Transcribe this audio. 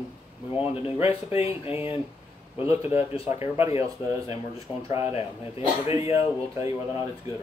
We wanted a new recipe, and we looked it up just like everybody else does, and we're just going to try it out. And at the end of the video, we'll tell you whether or not it's good.